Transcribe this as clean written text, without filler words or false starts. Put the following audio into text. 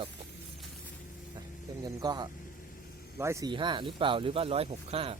เครื่องยนต์ก็145หรือเปล่าหรือว่า165